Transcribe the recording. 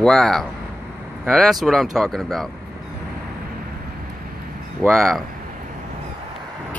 Wow. Now that's what I'm talking about. Wow.